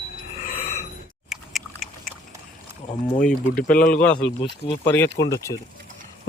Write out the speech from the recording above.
అమ్మో, ఈ బుడ్డి పిల్లలు కూడా అసలు బుసుకు పరిగెత్తుకుంటూ వచ్చారు.